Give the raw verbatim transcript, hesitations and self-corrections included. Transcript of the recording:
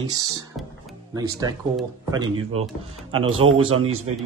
Nice, nice decor, very neutral. And as always on these videos,